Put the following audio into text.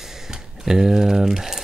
And